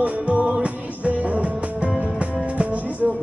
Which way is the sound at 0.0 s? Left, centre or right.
Right.